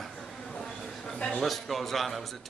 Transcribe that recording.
And the list goes on. I was a